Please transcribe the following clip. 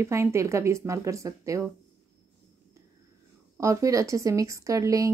Refined तेल का भी इस्तेमाल कर सकते हो। और फिर अच्छे से मिक्स कर लेंगे।